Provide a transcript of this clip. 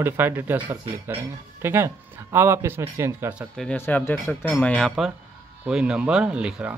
Modified details पर click करेंगे, ठीक है। अब आप इसमें चेंज कर सकते हैं। जैसे आप देख सकते हैं मैं यहाँ पर कोई नंबर लिख रहा हूँ।